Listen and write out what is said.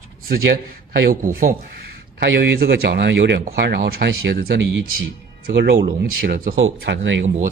之间它有骨缝，它由于这个脚呢有点宽，然后穿鞋子这里一挤，这个肉隆起了之后产生了一个摩。